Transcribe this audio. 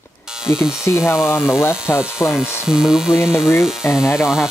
You can see how on the left how it's flowing smoothly in the root, and I don't have